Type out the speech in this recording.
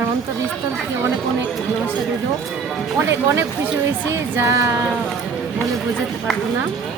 অন্তরস্থল থেকে অনেক অনেক ভালোবাসা রইল। অনেক অনেক খুশি হয়েছি, যা বলে বোঝাতে পারবো না।